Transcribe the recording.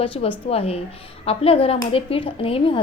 वस्तू आहे. आपल्या घरामध्ये पीठ नेहमी.